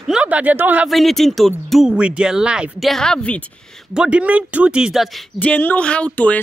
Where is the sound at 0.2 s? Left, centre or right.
Right.